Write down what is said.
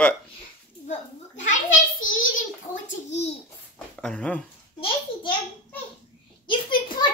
What? How do you say seaweed in Portuguese? I don't know. Yes, you do. Wait, you speak Portuguese.